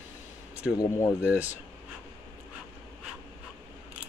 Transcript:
Let's do a little more of this.